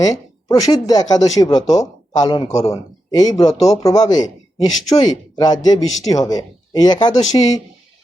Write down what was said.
প্রসিদ্ধ একাদশী ব্রত পালন করুন। এই ব্রত প্রভাবে নিশ্চয়ই রাজ্যে বৃষ্টি হবে। এই একাদশী।